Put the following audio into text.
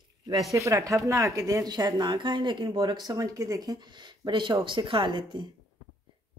वैसे पराठा बना के दें तो शायद ना खाएं, लेकिन बोरक समझ के देखें बड़े शौक़ से खा लेते हैं।